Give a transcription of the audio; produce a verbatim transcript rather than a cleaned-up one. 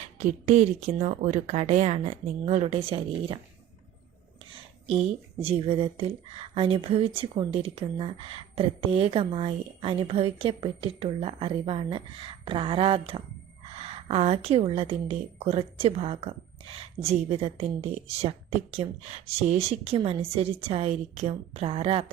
കിട്ടിയിരിക്കുന്ന ഒരു കടയാണ് നിങ്ങളുടെ ശരീരം. ഈ ജീവിതത്തിൽ അനുഭവിച്ചു കൊണ്ടിരിക്കുന്ന പ്രത്യേകമായി അനുഭവിക്കപ്പെട്ടിട്ടുള്ള അറിവാണ് പ്രാരാബ്ധം. ആകെയുള്ളതിന്റെ കുറച്ച് ഭാഗം. ജീവിതത്തിന്റെ ശക്തിക്കും ശേഷിക്കുമനുസരിച്ചായിരിക്കും പ്രാരാബ്ധം.